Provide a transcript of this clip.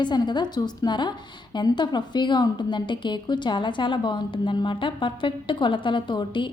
చేశాను కదా, చూస్తున్నారా ఎంత ఫ్లఫీగా ఉంటుందంటే కేకు చాలా చాలా బాగుంటుందన్నమాట. పర్ఫెక్ట్ కొలతలతోటి.